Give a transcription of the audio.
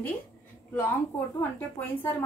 Long coat అంటే పోయినసారి.